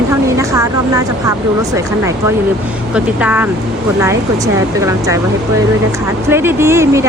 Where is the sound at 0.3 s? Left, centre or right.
Centre.